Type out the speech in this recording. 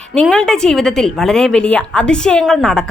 നിങ്ങളുടെ ജീവിതത്തിൽ വളരെ വലിയ അതിശയങ്ങൾ നടക്കാൻ.